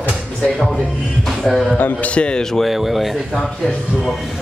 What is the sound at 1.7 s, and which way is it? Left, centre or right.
Speech, left.